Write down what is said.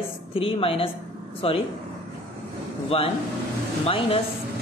3 minus, sorry, 1 minus.